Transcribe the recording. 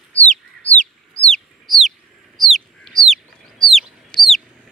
(no speech)